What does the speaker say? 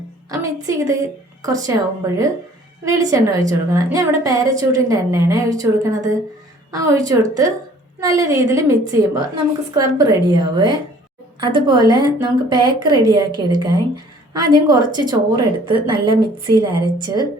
ആ മിക്സ് ചെയ്ത് കുറച്ചാവുമ്പോൾ വെളിച്ചെണ്ണ ഒഴിച്ചു കൊടുക്കണം. ഞാൻ ഇവിടെ പാരച്യൂട്ടിന്റെ എണ്ണയാണ് ഒഴിച്ചു കൊടുക്കണത്. ആ ഒഴിച്ചു കൊടുത്ത് നല്ല രീതിയിൽ മിക്സ് ചെയ്യുമ്പോൾ നമുക്ക് സ്ക്രബ് റെഡിയാവുമേ. അതുപോലെ നമുക്ക് പാക്ക് റെഡിയാക്കി എടുക്കാൻ ആദ്യം കുറച്ച് ചോറെടുത്ത് നല്ല മിക്സിയിൽ അരച്ച്.